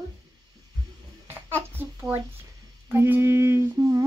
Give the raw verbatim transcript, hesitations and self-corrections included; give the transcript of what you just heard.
A ti pode.